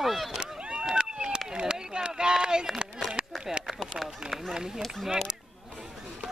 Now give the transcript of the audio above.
And then Way to go, guys! And then I'm going to a football game, and I mean, he has no.